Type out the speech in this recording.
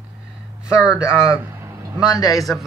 Third Mondays of